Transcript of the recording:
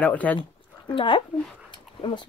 Out of 10. No. Jag måste.